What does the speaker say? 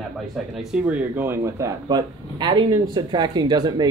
That by second. I see where you're going with that. But adding and subtracting doesn't make